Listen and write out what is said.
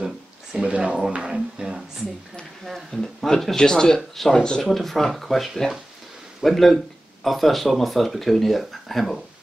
Within our own right. Yeah. Super. Yeah. But just to, sorry, just want to throw up a question. Yeah. When Luke, I first saw my first Pecunia Hemel.